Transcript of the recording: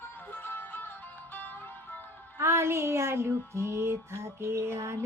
আলেয়া লুকিয়ে থাকে।